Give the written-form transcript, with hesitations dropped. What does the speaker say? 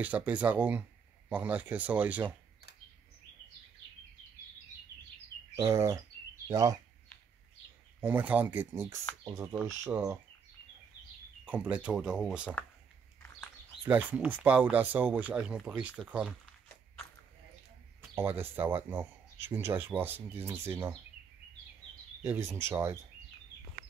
Rechter Besserung, machen euch keine Sorge. Ja, momentan geht nix. Also da is komplett tote Hose. Vielleicht vom Ufbau oder so, wo ich euch mal berichten kann. Aber das dauert noch. Ich wünsche euch was in diesem Sinne. Ihr wisst Bescheid.